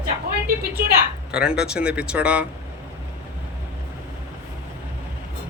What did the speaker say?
చెప్పవేంటి పిచ్చుడా? Current వచ్చింది పిచ్చోడా.